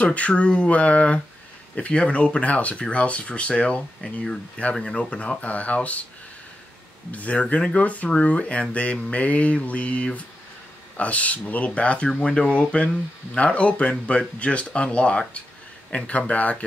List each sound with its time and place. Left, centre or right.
0.0 s speech: left
7.1 s speech: left